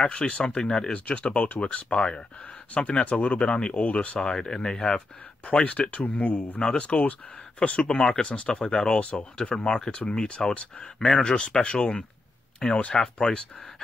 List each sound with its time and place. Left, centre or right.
0.0 s speech: left
0.9 s speech: left
4.2 s speech: centre; by 6.6 s left
6.6 s speech: left
8.0 s speech: centre
11.0 s speech: centre
11.6 s speech: left